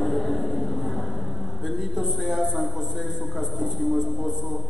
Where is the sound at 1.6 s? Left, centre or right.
Centre.